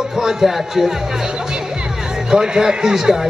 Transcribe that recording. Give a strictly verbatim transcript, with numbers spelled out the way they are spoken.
Contact you. Contact these guys.